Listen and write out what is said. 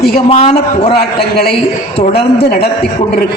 அதிகமான போராட்டங்களை தொடர்ந்து நடத்தி கொண்டிருக்க.